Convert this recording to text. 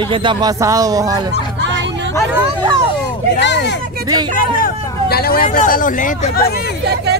¿Qué te ha pasado vos, Ale? Ay, no. Ya le voy a prestar los lentes.